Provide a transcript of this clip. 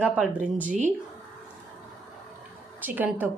பால் பிரிஞ்சி, சிக்கன் தொக்கு.